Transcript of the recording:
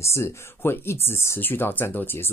示，会一直持续到战斗结束。